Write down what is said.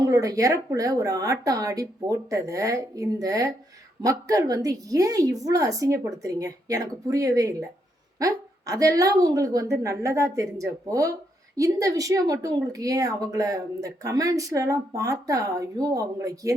அவங்களோட இறப்புல ஒரு ஆட்டம் ஆடி போட்டதை இந்த மக்கள் வந்து ஏன் இவ்வளோ அசிங்கப்படுத்துறீங்க? எனக்கு புரியவே இல்லை. அதெல்லாம் உங்களுக்கு வந்து நல்லதா தெரிஞ்சப்போ இந்த விஷயம் மட்டும் உங்களுக்கு ஏன் அவங்கள இந்த கமெண்ட்ஸ்லலாம் பார்த்தா ஐயோ அவங்கள.